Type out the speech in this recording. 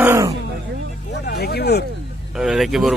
Rekibur.